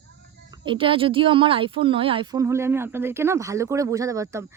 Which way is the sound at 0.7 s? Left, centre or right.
Centre.